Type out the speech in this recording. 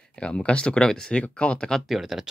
だから昔と比べて性格変わったかって言われたら、ち